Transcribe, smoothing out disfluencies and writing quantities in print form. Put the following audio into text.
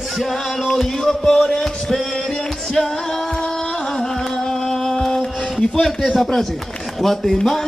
Lo digo por experiencia. Y fuerte esa frase. Guatemala.